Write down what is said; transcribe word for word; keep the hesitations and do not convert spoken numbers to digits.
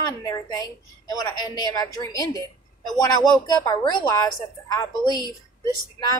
And everything, and when I, and then my dream ended. But when I woke up, I realized that I believe this nine.